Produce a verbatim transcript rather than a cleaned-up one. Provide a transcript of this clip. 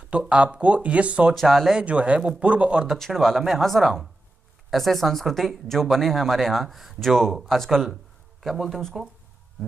तो आपको ये शौचालय जो है वो पूर्व और दक्षिण वाला, मैं हंस रहा हूं, ऐसे संस्कृति जो बने हैं हमारे यहां, जो आजकल क्या बोलते हैं उसको,